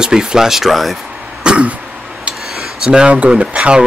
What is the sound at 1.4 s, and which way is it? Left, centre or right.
Throat clearing, centre.